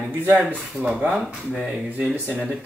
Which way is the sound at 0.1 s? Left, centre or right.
Right.